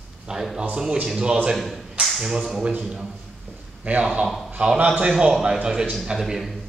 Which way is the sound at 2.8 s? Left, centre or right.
Centre.